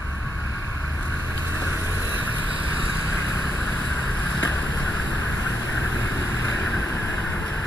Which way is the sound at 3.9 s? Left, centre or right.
Left.